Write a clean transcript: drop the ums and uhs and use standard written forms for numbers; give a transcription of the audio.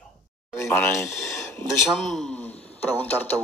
Bona nit. Deixa'm preguntar-te.